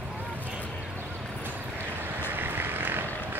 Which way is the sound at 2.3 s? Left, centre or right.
Right.